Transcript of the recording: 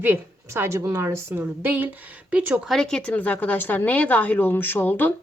Sadece bunlarla sınırlı değil. Birçok hareketimiz arkadaşlar neye dahil olmuş oldu?